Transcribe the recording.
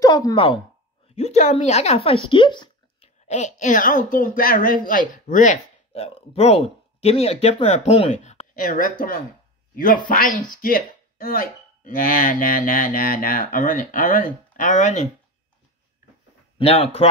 Talking about? You tell me I gotta fight Skips? And I don't go grab ref like, ref, bro, give me a different opponent. And ref come on, you're fighting Skip. And I'm like, nah. I'm running. Now.